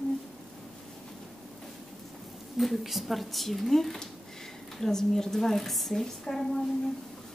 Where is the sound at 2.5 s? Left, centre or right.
Centre.